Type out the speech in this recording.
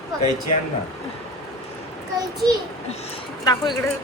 कैची आण ना. कैची. दाखव इकडे.